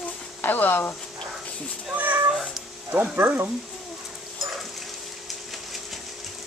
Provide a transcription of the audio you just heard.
I will. Don't burn them.